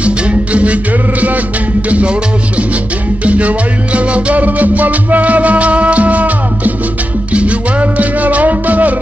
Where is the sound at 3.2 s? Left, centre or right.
Right.